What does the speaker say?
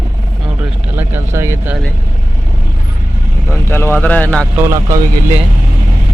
ನೋಡ್ರಿ, ಇಷ್ಟೆಲ್ಲ ಕೆಲಸ ಆಗೈತೆ ಅಲ್ಲಿ. ಇದೊಂದು ಚಲೋ ಆದ್ರೆ ನಾಲ್ಕು ಟೋಲ್ ಹಾಕಾವ ಈಗ ಇಲ್ಲಿ.